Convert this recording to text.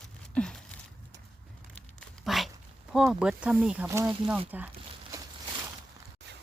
ไป พ่อเบิดทำนี่ค่ะพ่อแม่พี่น้องจ้า